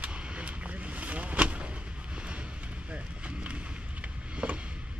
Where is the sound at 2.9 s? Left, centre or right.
Right.